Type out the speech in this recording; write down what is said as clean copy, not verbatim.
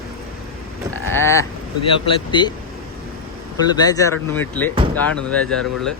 പുതിയ പ്ലത്തി ഫുള്ള് ബേജാറുണ്ട് വീട്ടില് കാണുന്നു ബേജാറ് ഫുള്ള്.